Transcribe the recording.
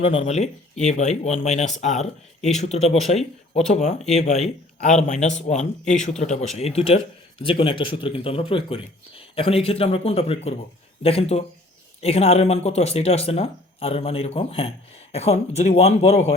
আমরা normally a by one minus r এই সূত্রটা বসাই, অথবা a by r minus one এই সূত্রটা বসাই। এই দুটার যে কোনো একটা সূত্র কিন্তু আমরা প্রয়োগ করি। এখন এই ক্ষেত্রে আমরা কোনটা প্রয়োগ করব? দেখেন তো, এখানে আর এর মান কত আসছে? এটা আসছে না? আর এর মান এরকম, হ্যাঁ। এখন যদি ওয়ান বড় হয়।